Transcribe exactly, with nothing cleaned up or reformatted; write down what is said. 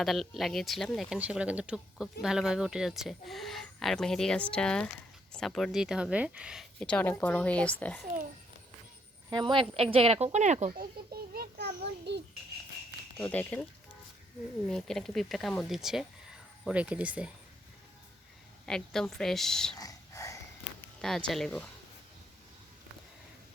আলাদা লাগিয়েছিলাম, দেখেন সেগুলো কিন্তু খুব খুব ভালোভাবে উঠে যাচ্ছে। আর মেহেদি গাছটা সাপোর্ট দিতে হবে, এটা অনেক বড় হয়ে গেছে। হ্যাঁ মো, এক এক জায়গায় রাখো, ওখানে রাখো। তো দেখেন মেয়েকে নাকি পিঁপড়া কামড় দিচ্ছে, ও রেখে দিছে, একদম ফ্রেশ তাজা লেবু।